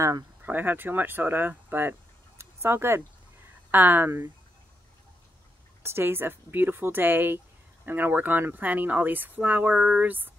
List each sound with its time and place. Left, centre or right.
0.4 s speech: right
5.8 s speech: right; by 10.0 s centre
10.0 s speech: right